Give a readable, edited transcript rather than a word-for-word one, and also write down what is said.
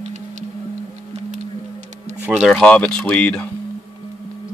For their hobbit's weed.